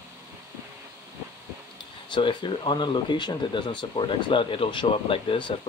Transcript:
So if you're on a location that doesn't support xCloud, it'll show up like this.